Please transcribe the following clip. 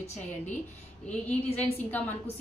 వచ్చాయండి. ఈ డిజైన్స్ ఇంకా మనకు.